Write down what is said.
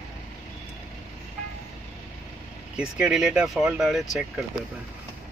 किसके related fault आ रहे check करते हैं।